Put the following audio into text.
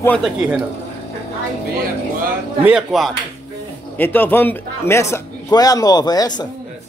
Quanto aqui, Renan? 64. 64. Então vamos nessa. Qual é a nova? Essa?